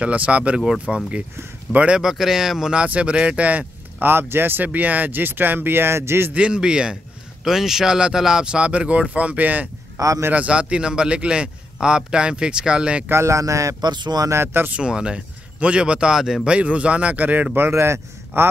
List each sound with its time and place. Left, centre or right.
0.0 s a man's voice: right
2.0 s speech: centre; by 6.3 s right
6.3 s a man's voice: centre
9.9 s a man's voice: right
10.3 s a man's voice: centre
13.1 s speech: right
14.3 s speech: right
14.7 s a man's voice: centre
16.4 s speech: right
17.6 s a man's voice: right